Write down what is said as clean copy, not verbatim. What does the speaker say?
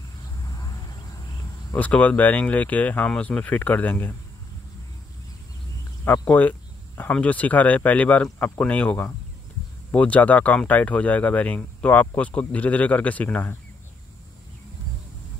उसके बाद बैरिंग लेके हम उसमें फिट कर देंगे। आपको हम जो सिखा रहे पहली बार आपको नहीं होगा, बहुत ज़्यादा कम टाइट हो जाएगा बैरिंग, तो आपको उसको धीरे धीरे करके सीखना है।